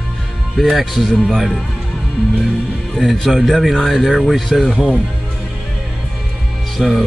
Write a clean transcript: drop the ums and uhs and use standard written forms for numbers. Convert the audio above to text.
The ex is invited. And so Debbie and I there, we sit at home. So.